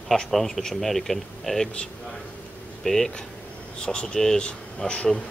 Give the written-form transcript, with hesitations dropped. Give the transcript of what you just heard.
Hash browns, which are American, eggs, bake, sausages, mushroom.